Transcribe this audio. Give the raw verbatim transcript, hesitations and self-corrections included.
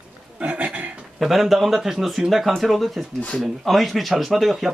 Ya benim dağımda, taşımda, suyumda kanser olduğu tespiti söyleniyor. Ama hiçbir çalışma da yok.